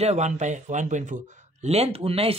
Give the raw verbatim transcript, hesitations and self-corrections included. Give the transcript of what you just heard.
One pi one point four length उन्नाइस।